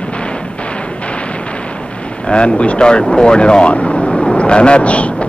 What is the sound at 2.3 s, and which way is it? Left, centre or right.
A man's voice, left.